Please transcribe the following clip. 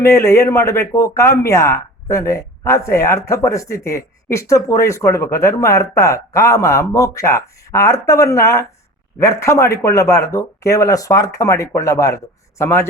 ಮೇಲೆ ಏನು ಮಾಡಬೇಕು? ಕಾಮ್ಯ ಅಂತಂದರೆ ಆಸೆ, ಅರ್ಥ ಪರಿಸ್ಥಿತಿ, ಇಷ್ಟ ಪೂರೈಸ್ಕೊಳ್ಬೇಕು. ಧರ್ಮ, ಅರ್ಥ, ಕಾಮ, ಮೋಕ್ಷ. ಆ ಅರ್ಥವನ್ನು ವ್ಯರ್ಥ ಮಾಡಿಕೊಳ್ಳಬಾರದು, ಕೇವಲ ಸ್ವಾರ್ಥ ಮಾಡಿಕೊಳ್ಳಬಾರದು. ಸಮಾಜ.